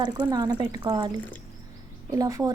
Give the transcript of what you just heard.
వరకు నానబెట్టుకోవాలి. ఇలా 4.